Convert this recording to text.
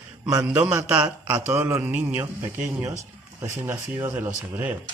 Mandó matar a todos los niños pequeños recién nacidos de los hebreos.